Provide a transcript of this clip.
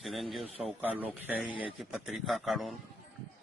चिरंजीव चौका लोकशाही याची पत्रिका काढून.